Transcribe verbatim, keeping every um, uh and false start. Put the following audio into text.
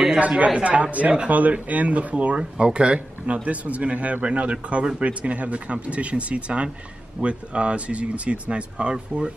So you got the top same color and the floor. Okay. Now this one's gonna have, right now they're covered, but it's gonna have the competition seats on with, uh, so as you can see, it's nice power floor.